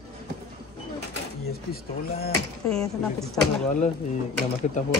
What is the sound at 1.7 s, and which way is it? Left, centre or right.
Speech, left.